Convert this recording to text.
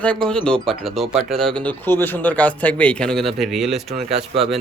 থাকবে হচ্ছে দোপাট্টা, দোপাট্টাটাও কিন্তু খুবই সুন্দর কাজ থাকবে। এখানেও কিন্তু আপনি রিয়েল স্টোনের কাজ পাবেন।